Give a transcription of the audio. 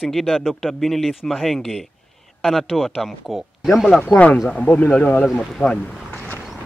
Singida Dr. Binilith Mahenge anatoa tamko. Jambo la kwanza ambalo mimi naliona lazima tufanye.